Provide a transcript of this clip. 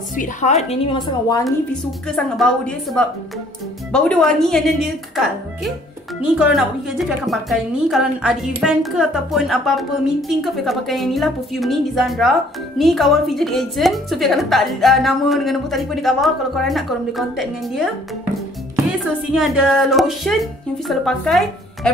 Sweetheart. Ini memang sangat wangi. Fi suka sangat bau dia sebab bau dia wangi and then dia kekal. Okay. Ni kalau nak pergi kerja, Fi akan pakai ni. Kalau ada event ke ataupun apa-apa meeting ke, Fi akan pakai yang ni lah, perfume ni, Dizandra. Ni kawan Fi jadi agent. So Fi akan letak nama dengan nombor telefon dekat bawah. Kalau korang nak, korang boleh contact dengan dia. Okay, so sini ada lotion yang Fi selalu pakai.